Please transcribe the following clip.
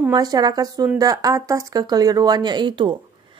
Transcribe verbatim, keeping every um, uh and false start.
Masyarakat Sunda atas kekeliruannya itu.